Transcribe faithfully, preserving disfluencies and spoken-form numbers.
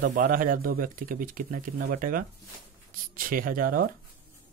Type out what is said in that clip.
तो बारह हजार दो व्यक्ति के बीच कितना कितना बटेगा, छः हजार और।